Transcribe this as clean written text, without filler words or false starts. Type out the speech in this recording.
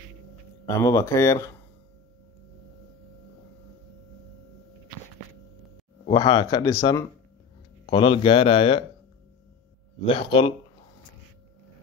amaba ka yar. Waxaa ka dhisan qolal gaaraya 6 qol.